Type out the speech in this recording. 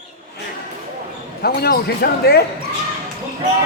상훈이 형 괜찮은데?